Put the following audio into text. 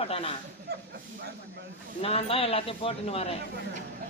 போட்டானா? நான் தான் எல்லாத்தையும் போட்டுன்னு வரேன்.